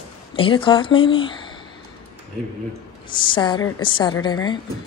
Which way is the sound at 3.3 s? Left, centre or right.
Centre.